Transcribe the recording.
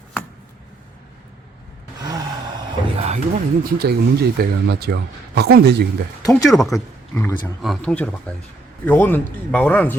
야, 이거 봐라. 이건 진짜 이거 문제 있다, 이거 맞죠? 바꾸면 되지, 근데. 통째로 바꾸는 거잖아. 어, 통째로 바꿔야지. 요거는 마후라는.